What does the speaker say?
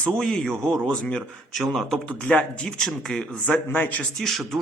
Його розмір челна. Тобто для дівчинки найчастіше дуже.